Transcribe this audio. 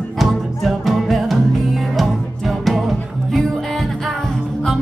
On the double, better leave on the double. You and I are.